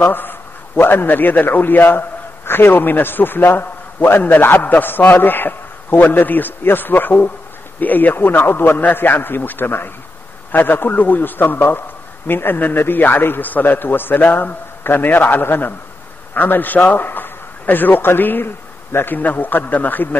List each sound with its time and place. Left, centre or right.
0.0 s a man's voice: left
19.1 s a man's voice: left